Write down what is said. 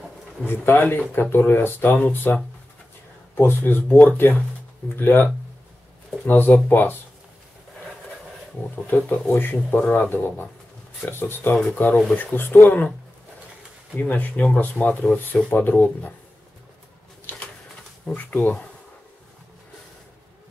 деталей, которые останутся после сборки на запас. Вот это очень порадовало. Сейчас отставлю коробочку в сторону и начнем рассматривать все подробно. Ну что,